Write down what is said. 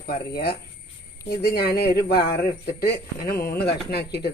പറയുക. ഇത് ഞാൻ ഒരു ബാർ എടുത്തിട്ട് അങ്ങനെ 3 കഷ്ണാക്കിയിട്ട്.